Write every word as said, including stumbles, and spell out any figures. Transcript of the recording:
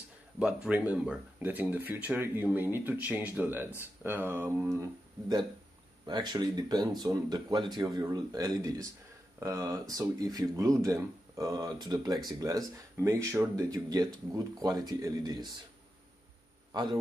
But remember that in the future you may need to change the L E Ds. Um, that actually depends on the quality of your L E Ds. Uh, so if you glue them, uh, to the plexiglass, make sure that you get good quality L E Ds. Otherwise,